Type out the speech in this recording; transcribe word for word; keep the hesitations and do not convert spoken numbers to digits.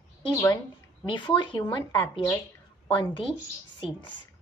even before human appeared on the scenes.